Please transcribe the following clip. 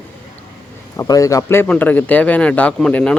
அப்புறம் இதுக்கு அப்ளை பண்ணுறதுக்கு தேவையான டாக்குமெண்ட் என்னென்னு.